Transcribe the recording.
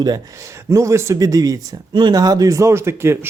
Буде. Ну, ви собі дивіться. Ну і нагадую знову ж таки,